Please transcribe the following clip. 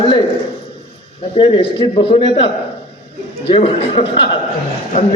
आणले तर ते एसटीत बसून येतात, जेवण करतात आणि.